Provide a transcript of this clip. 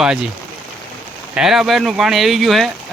હાજી હેરાબારનું પાણી આવી ગયું છે.